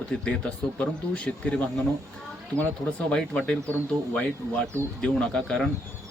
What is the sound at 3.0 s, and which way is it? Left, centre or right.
Speech, centre.